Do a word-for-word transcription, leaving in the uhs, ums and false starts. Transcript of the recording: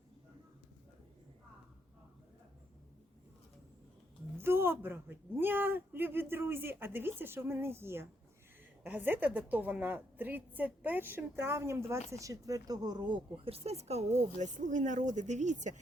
Доброго дня, любі друзі! А дивіться, що в мене є. Газета датована тридцять першим травням двадцять четвертого року. Херсонська область, Слуги народу. Дивіться.